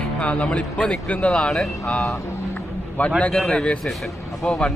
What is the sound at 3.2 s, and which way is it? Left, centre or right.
Speech, centre.